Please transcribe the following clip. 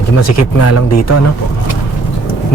Medyo masikip nga lang dito, ano?